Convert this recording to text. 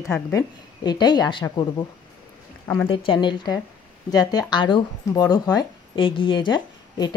থাকবেন, এটাই আশা করব। আমাদের চ্যানেলটা যাতে আরও বড় হয়, এগিয়ে যায়, এটা।